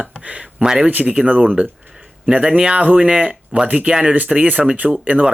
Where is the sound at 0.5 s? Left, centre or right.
Centre.